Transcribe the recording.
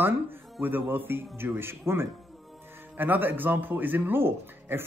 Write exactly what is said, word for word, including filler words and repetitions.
With a wealthy Jewish woman. Another example is in law. A